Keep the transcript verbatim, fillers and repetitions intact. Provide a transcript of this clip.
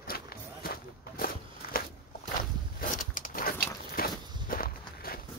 Now that's a good question.